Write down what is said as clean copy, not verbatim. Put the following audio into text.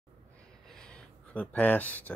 For the past